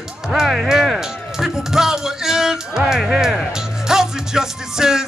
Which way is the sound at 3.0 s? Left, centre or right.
Centre.